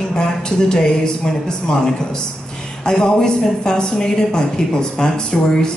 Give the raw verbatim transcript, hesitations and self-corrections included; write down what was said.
Back to the days when it was Monica's. I've always been fascinated by people's backstories.